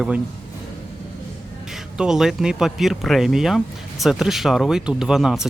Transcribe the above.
Туалетний папір премія. Це тришаровий, тут 12.